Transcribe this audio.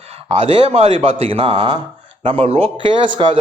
அதே மாதிரி பார்த்தீங்கன்னா நம்ம லோகேஷ்.